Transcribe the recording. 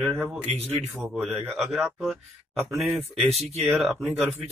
है वो easily defog हो जाएगा। अगर आप अपने एसी की एयर अपनी तरफ भी।